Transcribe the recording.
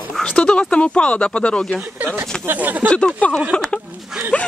Что-то у вас там упало, да, по дороге? По дороге что-то упало. Что-то упало.